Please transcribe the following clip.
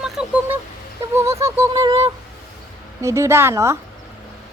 มาเข้ากรงเร็วเจ้าบัวมาเข้ากรงเร็วเร็ว นี่ดื้อด้านเหรอ?